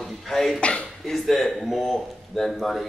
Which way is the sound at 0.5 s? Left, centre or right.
Left.